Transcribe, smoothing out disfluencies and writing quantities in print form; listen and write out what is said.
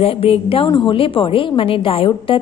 Breakdown হলে পরে মানে ডায়োডটা।